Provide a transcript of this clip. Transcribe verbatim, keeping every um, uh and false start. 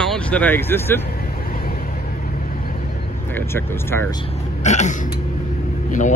Knowledge that I existed. I gotta check those tires. You know what?